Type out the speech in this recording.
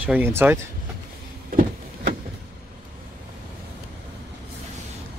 Show you inside.